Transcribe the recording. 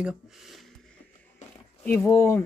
E vou.